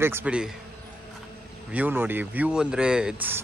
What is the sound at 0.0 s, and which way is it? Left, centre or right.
Speech, centre.